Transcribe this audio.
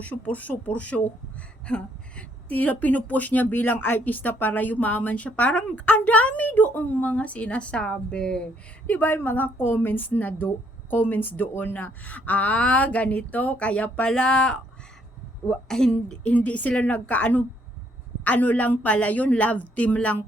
Pursue, pursue. Pinupush niya bilang artista para yumaman siya. Parang ang dami doong mga sinasabi. 'Di ba yung mga comments doon na, ah, ganito, kaya pala hindi sila nagkaano, ano lang pala yun, love team lang.